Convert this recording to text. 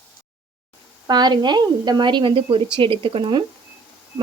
பாருங்கள், இந்த மாதிரி வந்து பொரித்து எடுத்துக்கணும்.